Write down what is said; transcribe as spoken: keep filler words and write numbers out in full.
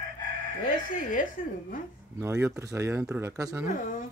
Ese y ese nomás. No hay otros allá dentro de la casa, ¿no? No.